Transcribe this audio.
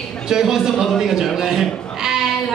最開心攞到呢個獎咧？